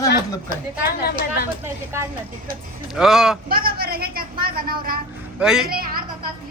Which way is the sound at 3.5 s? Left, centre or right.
Right.